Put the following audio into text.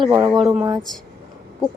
বড় বড় মাছ।